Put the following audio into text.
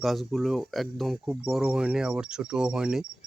গাছগুলো একদম খুব বড় হয়নি, আবার ছোটও হয়নি।